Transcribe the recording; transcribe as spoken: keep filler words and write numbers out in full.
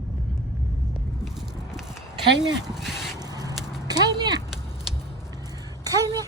ใครเนี่ย ใครเนี่ย ใครเนี่ย